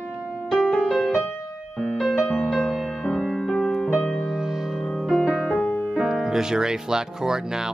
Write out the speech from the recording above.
There's your A flat chord. Now